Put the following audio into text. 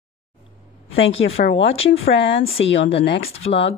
Thank you for watching, friends. See you on the next vlog.